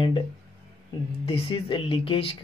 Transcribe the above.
And this is a leakage.